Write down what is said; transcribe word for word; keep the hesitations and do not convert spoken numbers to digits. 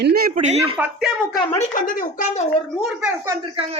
என்ன இப்படி? பத்தே முக்கால் மணிக்கு வந்தது உட்கார்ந்து ஒரு நூறு பேர் உட்கார்ந்துருக்காங்க.